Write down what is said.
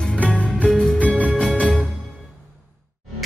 (no speech)